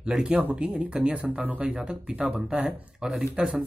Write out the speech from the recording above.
लड़कियां होती हैं, यानी कन्या संतानों का ये जातक पिता बनता है। और अधिकतर